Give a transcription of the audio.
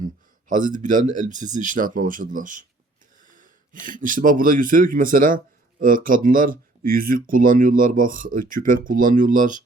Hazreti Bilal'in elbisesinin içine atmaya başladılar. İşte bak burada gösteriyor ki mesela kadınlar yüzük kullanıyorlar, bak küpe kullanıyorlar.